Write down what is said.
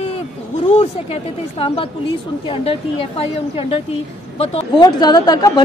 गुरूर से कहते थे इस्लामाबाद पुलिस उनके अंडर थी, FIA उनके अंडर थी, वोट ज़्यादातर का।